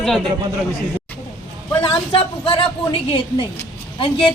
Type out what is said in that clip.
पण आमचा पुकारा कोणी घेत नाही आणि घेत.